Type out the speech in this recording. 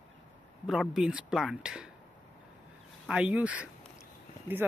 Broad beans plant. I use these are.